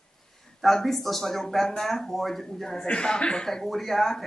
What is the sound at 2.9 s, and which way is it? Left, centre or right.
Speech, left.